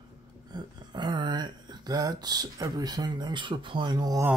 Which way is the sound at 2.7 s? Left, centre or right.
Right.